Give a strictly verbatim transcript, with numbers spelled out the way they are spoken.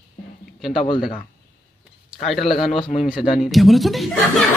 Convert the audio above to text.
କେନ୍ତା ବୋଲ ଦେଖା, କାଇଟା ଲଗାନବାସ ମୁଇଁ ମିଶେ ଜାନି। क्या बोला तूने?